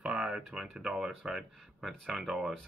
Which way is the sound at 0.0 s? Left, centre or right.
Centre.